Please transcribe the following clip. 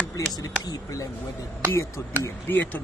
Place with the people dem weh deh day to day, day to